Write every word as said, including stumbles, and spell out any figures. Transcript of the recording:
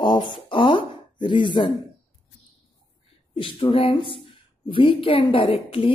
Of a region. Students, we can directly